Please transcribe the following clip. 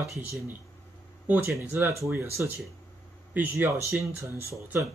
提醒你，目前你正在处理的事情，必须要心诚所正。